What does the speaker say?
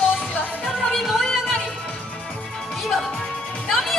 闘志は再び燃え上がり、今波。